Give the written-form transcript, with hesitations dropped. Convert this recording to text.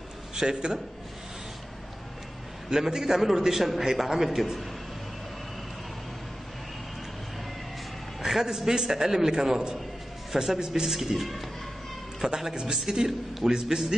شايف كده؟ لما تيجي تعمل له rotation هيبقى عامل كده، خد space أقل من اللي كان واخده، فساب spaces كتير، فتح لك space كتير، وال space دي.